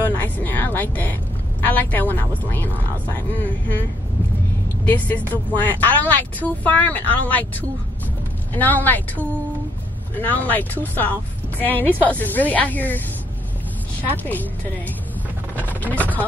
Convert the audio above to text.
Nice in there. I like that. I like that when I was laying on. I was like, mm-hmm. This is the one. I don't like too firm, and I don't like too, and I don't like too, and I don't like too soft. Dang, these folks is really out here shopping today. And it's cold.